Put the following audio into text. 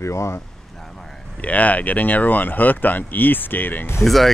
If you want. Nah, I'm all right. Yeah, getting everyone hooked on e-skating. He's like,